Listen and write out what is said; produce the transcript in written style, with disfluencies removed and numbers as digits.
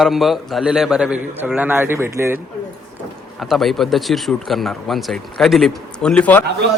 आरंभ झालेला आहे बऱ्यापैकी, सगळ्यांना ID भेटलेले आहेत. आता भाई पद्धतशीर शूट करणार वन साईड. काय दिलीप, ओनली फॉर.